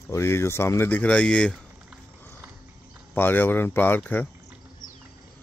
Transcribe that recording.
और ये जो सामने दिख रहा है ये पर्यावरण पार्क है।